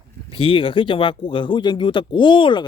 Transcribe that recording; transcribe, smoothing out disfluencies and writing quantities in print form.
ผีก็คือจั่งว่ากูก็คือจั่งอยู่แต่กู แล้วก็